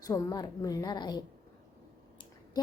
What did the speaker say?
सोमवार मिळणार आहे.